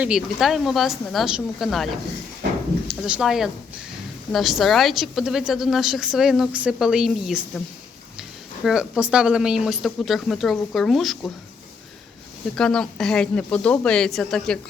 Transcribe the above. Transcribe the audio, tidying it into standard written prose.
Привіт! Вітаємо вас на нашому каналі. Зайшла я в наш сарайчик подивитися до наших свинок, сипали їм їсти. Поставили ми їм ось таку трьохметрову кормушку, яка нам геть не подобається, так як